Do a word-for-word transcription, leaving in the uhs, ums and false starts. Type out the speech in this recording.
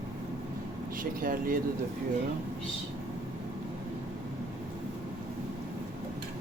Şekerliğe de döküyorum.